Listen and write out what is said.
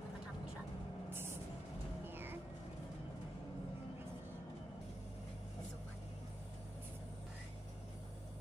Look on top of the truck. Yeah. It's so fun.